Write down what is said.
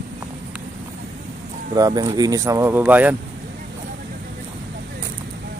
Grabe ang linis na mga kababayan.